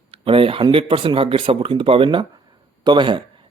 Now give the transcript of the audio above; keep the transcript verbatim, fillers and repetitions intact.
মানে hundred percent ভাগ্যের support কিন্তু পাবেন না। তবে হ্যাঁ।